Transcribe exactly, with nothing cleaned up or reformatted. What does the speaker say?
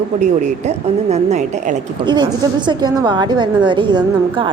പൊടി കൂടിയിട്ട് ഒന്ന് നന്നായിട്ട് ഇളക്കി കൊടുക്കാം. ഈ വെജിറ്റബിൾസ് ഒക്കെ ഒന്ന് വാടി വരുന്നത് വരെ ഇതൊന്ന് നമുക്ക്.